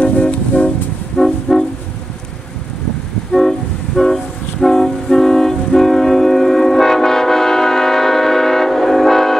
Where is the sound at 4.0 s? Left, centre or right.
Centre.